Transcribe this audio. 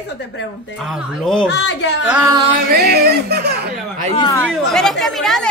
Eso te pregunté. Habló. Ah, ya va. Ah, ve. Ahí sí va. Pero es que mira,